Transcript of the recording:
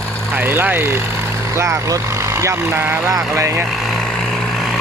ไถไร่ ลากรถย่ำนาลากอะไรเงี้ย